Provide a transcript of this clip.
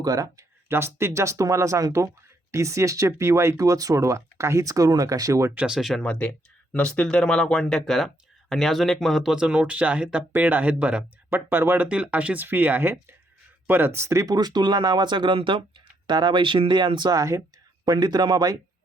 करा. जास्तीत जास्त तुम्हाला सांगतो, TCSचे PYQच सोडवा, काहीच करू नका शेवटच्या सेशनमध्ये. नसतील तर मला कॉन्टॅक्ट करा. आणि अजून एक महत्त्वाचं, नोट्स ज्या आहेत त्या पेड आहेत बरं, बट परवडतील अशीच फी आहे. परत स्त्री पुरुष तुलना नावाचा ग्रंथ ताराबाई शिंदे यांचा आहे. पंडित रमाबाई.